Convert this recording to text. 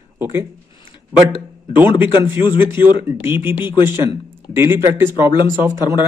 Okay, but don't be confused with your DPP question, daily practice problems of thermodynamics.